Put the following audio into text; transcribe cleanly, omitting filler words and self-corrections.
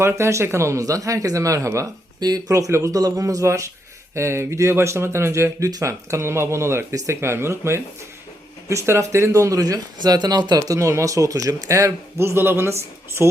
Farklı Her Şey kanalımızdan herkese merhaba. Bir profile buzdolabımız var. Videoya başlamadan önce lütfen kanalıma abone olarak destek vermeyi unutmayın. Üst taraf derin dondurucu, zaten alt tarafta normal soğutucu. Eğer buzdolabınız soğuk